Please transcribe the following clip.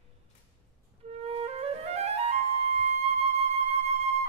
(no speech)